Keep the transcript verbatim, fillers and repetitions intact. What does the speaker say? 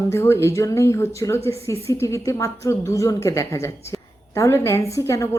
সন্দেহ এই জন্যই হচ্ছিল যে সিসিটিভিতে মাত্র দুজনকে দেখা যাচ্ছে, তাহলে ন্যান্সি কেন?